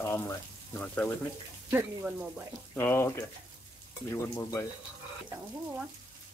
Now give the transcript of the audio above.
Omelet. You want to try with me? Let me one more bite. Oh, okay. Give me one more bite.